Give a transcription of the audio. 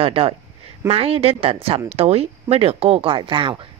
Đợi mãi đến tận sẩm tối mới được cô gọi vào.